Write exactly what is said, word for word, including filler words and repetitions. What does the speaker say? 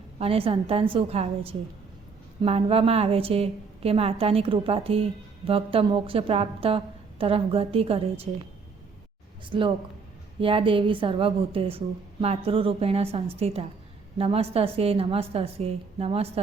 અને સંતાન સુખ આવે છે. માનવામાં આવે છે કે માતાની કૃપાથી ભક્ત મોક્ષ પ્રાપ્ત તરફ ગતિ કરે છે. શ્લોક: યા દેવી સર્વભૂતેષુ માતૃરૂપેણ સંસ્થિતા, નમસ્તસ્યૈ નમસ્તસ્યૈ નમસ્ત.